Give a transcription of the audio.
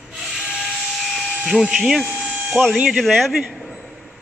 Juntinha, colinha de leve.